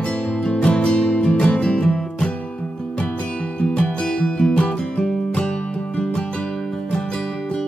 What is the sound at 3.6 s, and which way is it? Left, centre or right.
Music, left.